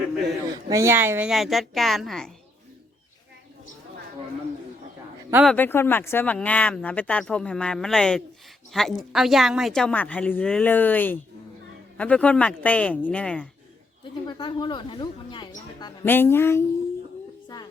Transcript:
แม่ใหญ่แม่ใหญ่จัดการให้ มันแบบเป็นคนหมักสวยหมักงามนะไปตัดผมให้มันมันเลย หาเอายางมาให้เจ้าหมัดให้เลย มันเป็นคนหมักแต่งอีเนยนะ จะยังไปตัดหัวโหลนให้ลูกมันใหญ่ยังไปตัด แม่ใหญ่ สร้าง